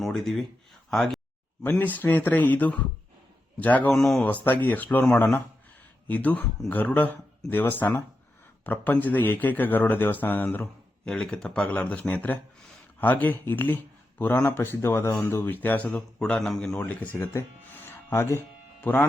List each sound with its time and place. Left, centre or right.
0.0 s speech: centre
0.9 s a sound: centre
1.8 s a man's voice: left
3.9 s speech: centre
4.4 s a man's voice: left
16.8 s a man's voice: left
17.7 s music: left